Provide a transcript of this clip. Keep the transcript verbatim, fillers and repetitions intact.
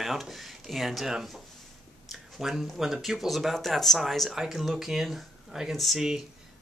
And um, when, when the pupil's about that size, I can look in, I can see.